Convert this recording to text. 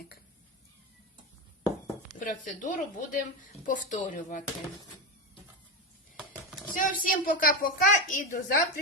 Процедуру будемо повторювати. Все, всім пока-пока і до завтра.